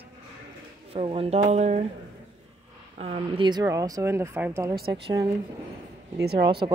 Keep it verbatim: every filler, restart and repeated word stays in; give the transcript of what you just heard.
For one dollar. Um, these were also in the five dollar section. These are also